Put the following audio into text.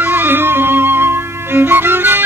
(no speech)